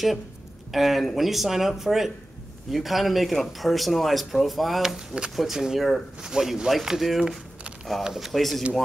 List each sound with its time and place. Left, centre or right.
0.7 s speech: centre
4.8 s speech: centre
5.3 s speech: centre
8.3 s speech: centre